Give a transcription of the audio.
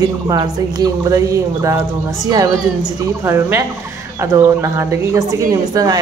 ꯗꯤꯟ ꯕꯥꯔꯁꯦ ꯌꯦꯡꯕꯗ ꯌꯦꯡꯕꯗ, ꯑꯗꯣ ꯉꯁꯤ ꯍꯥꯏꯕ ꯗꯤꯟꯁꯤꯗꯤ ꯐꯔꯝꯃꯦ꯫ ꯑꯗꯣ ꯅꯍꯥꯟꯗꯒꯤ ꯉꯁꯤꯒꯤ ꯅꯨꯃꯤꯠꯁꯤꯗ ꯉꯥꯏ꯫